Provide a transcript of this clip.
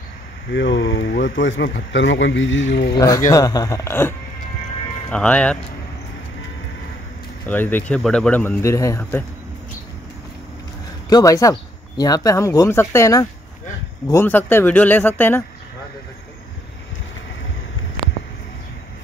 ये वो तो इसमें पत्थर में कोई बीजी वो आ गया। हाँ यार। तो गाइस देखिए बड़े बड़े मंदिर हैं यहाँ पे। क्यों भाई साहब यहाँ पे हम घूम सकते हैं ना? घूम सकते हैं, वीडियो ले सकते हैं ना? हाँ, ले सकते हैं।